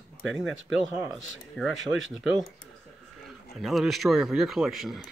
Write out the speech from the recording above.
Betting that's Bill Haas. Congratulations, Bill. Another destroyer for your collection.